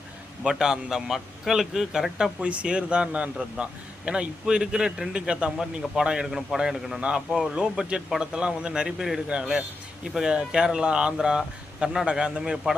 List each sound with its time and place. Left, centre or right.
0.4 s a man's voice: centre
2.4 s a man's voice: centre